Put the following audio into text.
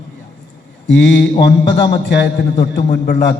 ഈ 9-ാം അധ്യായത്തിന് തൊട്ടു മുൻപുള്ള.